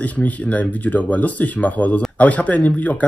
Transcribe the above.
Ich mich in einem Video darüber lustig mache oder so. Aber ich habe ja in dem Video auch ganz